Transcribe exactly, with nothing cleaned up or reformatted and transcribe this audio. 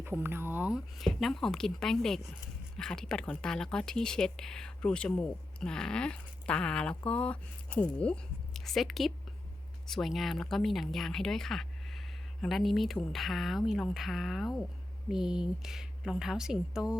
ผมน้อง น้ำหอมกลิ่นแป้งเด็กนะคะ ที่ปัดขนตาแล้วก็ที่เช็ดรูจมูกนะ ตาแล้วก็หูเซ็ตกิ๊บ สวยงามแล้วก็มีหนังยางให้ด้วยค่ะ ทางด้านนี้มีถุงเท้า มีรองเท้า มี รองเท้าสิงโต